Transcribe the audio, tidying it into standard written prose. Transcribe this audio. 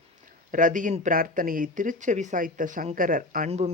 ரதியின் பிரார்த்தனையை திருச்செவி சாய்த்த சங்கரர் அன்பு.